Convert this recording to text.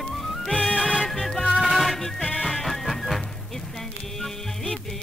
This is what he said. It's an itty.